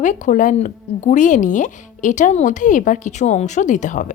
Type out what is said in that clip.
খোলায় গুঁড়িয়ে নিয়ে এটার মধ্যে এবার কিছু অংশ দিতে হবে।